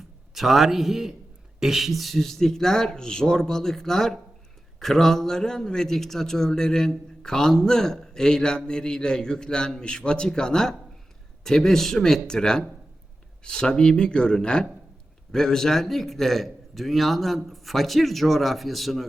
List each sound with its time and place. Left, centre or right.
0.3 s a man's voice: centre